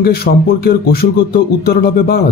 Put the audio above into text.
সম্পর্কের কৌশলগত উত্তরণ হবে বাংলাদেশ।